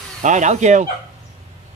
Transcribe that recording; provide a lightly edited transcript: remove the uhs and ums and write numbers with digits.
Rồi đảo chiều.